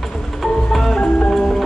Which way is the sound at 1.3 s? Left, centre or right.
Centre.